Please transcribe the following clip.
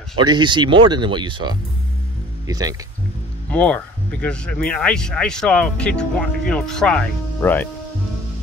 Or did he see more than what you saw, you think? More, because, I mean, I saw kids want, you know, try. Right.